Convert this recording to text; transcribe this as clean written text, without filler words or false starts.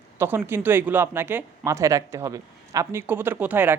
তখন কিন্তু এইগুলো আপনাকে মাথায় রাখতে হবে। আপনি কবুতর কোথায় রাখছেন।